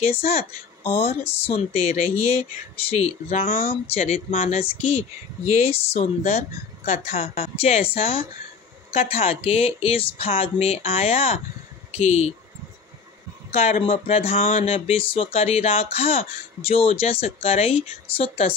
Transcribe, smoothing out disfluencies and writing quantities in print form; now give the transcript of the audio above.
के साथ और सुनते रहिए श्री रामचरितमानस की ये सुंदर कथा। जैसा कथा के इस भाग में आया कि कर्म प्रधान विश्व करी राखा, जो जस करई सो तस।